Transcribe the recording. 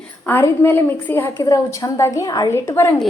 ಆರಿದ ಮೇಲೆ ಮಿಕ್ಸಿಗೆ ಹಾಕಿದ್ರೆ ಅವು ಚೆಂದಾಗಿ ಅಳ್ಳಿಟ್ಟು ಬರಂಗಿಲ್ಲ.